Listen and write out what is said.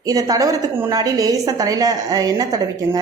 இதை தடவுறதுக்கு முன்னாடி லேசாக தலையில் எண்ணெய் தடவிக்கோங்க.